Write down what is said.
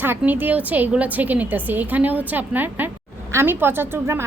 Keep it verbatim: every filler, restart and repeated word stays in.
ছাঁকনি দিয়ে হচ্ছে এইগুলো ছেঁকে নিতেছি। এখানে হচ্ছে আপনার আমি পঁচাত্তর গ্রাম।